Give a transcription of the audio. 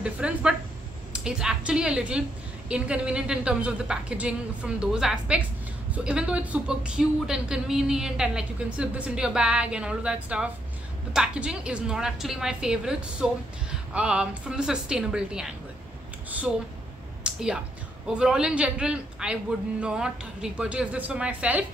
Difference, but it's actually a little inconvenient in terms of the packaging from those aspects. So even though it's super cute and convenient and like you can slip this into your bag and all of that stuff, the packaging is not actually my favorite. So from the sustainability angle. So yeah, overall in general, I would not repurchase this for myself.